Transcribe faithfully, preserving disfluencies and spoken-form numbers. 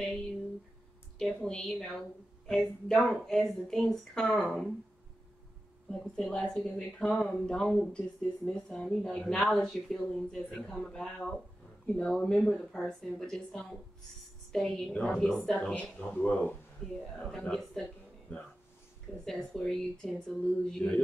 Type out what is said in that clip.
You definitely, you know, as don't as the things come, like we said last week, as they come, don't just dismiss them. You know, acknowledge your feelings as they come about. You know, remember the person, but just don't stay in it. Don't, get stuck in it. don't, Don't dwell. No, no. Yeah, don't get stuck in it. No. Because that's where you tend to lose you. Yeah.